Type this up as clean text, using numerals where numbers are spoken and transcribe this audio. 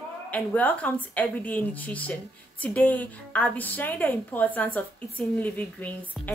And welcome to Everyday Nutrition. Today, I'll be sharing the importance of eating leafy greens.